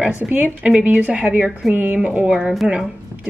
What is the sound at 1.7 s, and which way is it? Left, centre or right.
Speech, right.